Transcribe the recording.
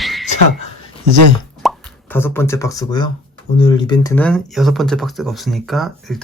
자, 이제 다섯 번째 박스고요. 오늘 이벤트는 여섯 번째 박스가 없으니까 일단.